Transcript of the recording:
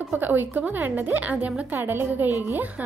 ഇപ്പോൾ ഒഴിക്കുമ്പോൾ കാണുന്നത് അത് നമ്മൾ കടലൊക്കെ കഴുകിയ.